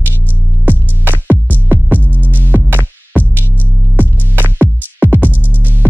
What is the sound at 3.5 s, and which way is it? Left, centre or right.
Music, left.